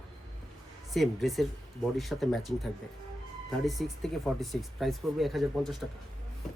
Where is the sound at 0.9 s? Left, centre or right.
Centre.